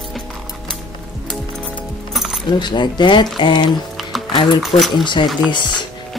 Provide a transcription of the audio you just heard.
Looks like that, and I will put inside this.